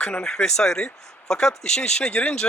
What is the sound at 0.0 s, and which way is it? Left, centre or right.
Speech, centre.